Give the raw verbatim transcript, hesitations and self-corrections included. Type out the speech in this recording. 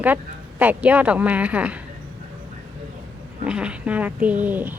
ก็แตกยอดออกมาค่ะ นะคะ น่ารักดี